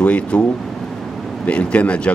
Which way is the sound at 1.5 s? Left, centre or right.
Left.